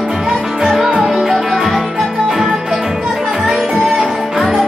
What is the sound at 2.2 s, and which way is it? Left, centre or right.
Music, right.